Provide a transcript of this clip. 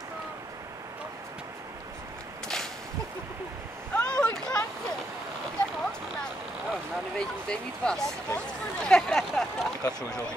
Oh, ik raakte. Ik heb handschoenen aan. Oh, nou dan weet je meteen wie het was. Ja, ik heb handschoenen. Ik had sowieso.